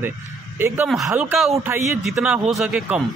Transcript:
एकदम हल्का उठाइए, जितना हो सके कम।